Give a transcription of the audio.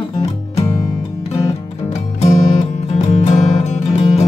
(no speech)